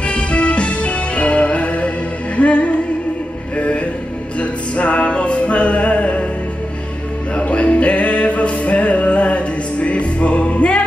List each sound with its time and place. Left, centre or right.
0.0 s music: left
7.3 s music: left